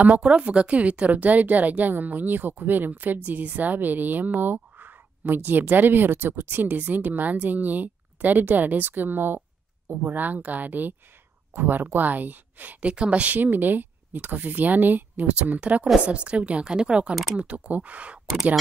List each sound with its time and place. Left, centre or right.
0.2 s a woman's voice: right
12.9 s a woman's voice: right
17.4 s speech: right